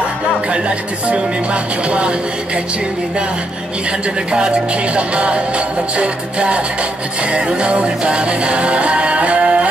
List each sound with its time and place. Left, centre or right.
0.5 s music: right
4.3 s music: right